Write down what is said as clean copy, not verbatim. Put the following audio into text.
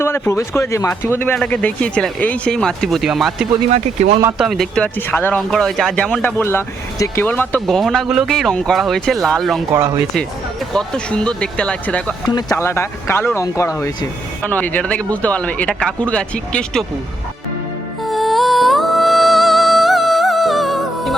তোমাদের প্রবেশ করে যে মাতৃ প্রতিমাটাকে দেখিয়েছিলাম, এই সেই মাতৃ প্রতিমা। মাতৃ প্রতিমাকে কেবলমাত্র আমি দেখতে পাচ্ছি সাদা রং করা হয়েছে, আর যেমনটা বললাম যে কেবলমাত্র গহনাগুলোকেই রং করা হয়েছে, লাল রং করা হয়েছে। কত সুন্দর দেখতে লাগছে দেখো। এখানে চালাটা কালো রং করা হয়েছে, যেটা থেকে বুঝতে পারলাম এটা কাঁকুড়গাছি কেষ্টপুর।